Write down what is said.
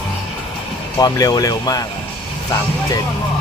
ความเร็วเร็วมาก 37